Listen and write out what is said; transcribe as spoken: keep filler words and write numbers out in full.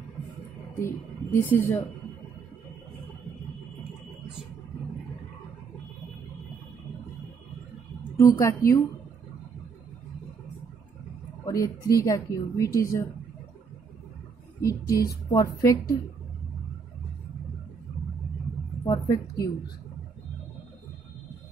This is a two का cube और ये थ्री का cube. It is it is perfect perfect cube.